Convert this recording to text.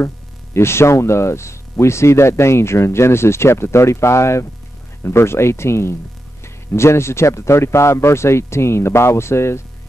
Is shown to us. We see that danger in Genesis chapter 35 and verse 18. In Genesis chapter 35 and verse 18, the Bible says,